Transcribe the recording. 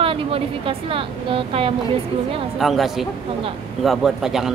Dimodifikasi lah kayak mobil sebelumnya nggak sih? Oh, enggak sih. Oh, enggak. Enggak, buat pajangan.